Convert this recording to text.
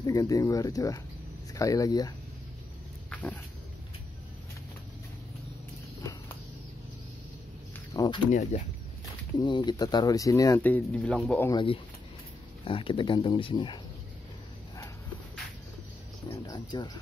Kita ganti yang baru coba. Sekali lagi ya. Nah. Oh, gini aja. Ini kita taruh di sini, nanti dibilang bohong lagi. Nah, kita gantung di sini ya. Ini udah hancur.